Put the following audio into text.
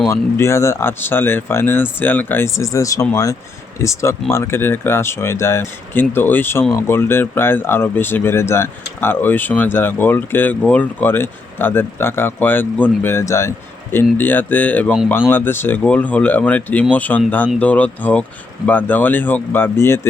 যেমন 2008 সালে ফাইন্যান্সিয়াল ক্রাইসিসের সময় স্টক মার্কেটের ক্র্যাশ হয়ে যায়, কিন্তু ওই সময় গোল্ডের প্রাইস আরও বেশি বেড়ে যায়। আর ওই সময় যারা গোল্ডকে গোল্ড করে তাদের টাকা কয়েক গুণ বেড়ে যায়। ইন্ডিয়াতে এবং বাংলাদেশে গোল্ড হলো এমন একটি ইমোশন, ধান দৌলত হোক বা দেওয়ালি হোক বা বিয়েতে।